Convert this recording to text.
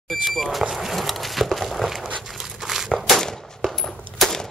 Squad.